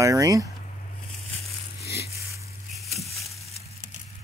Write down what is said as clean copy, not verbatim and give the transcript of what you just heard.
Styrene.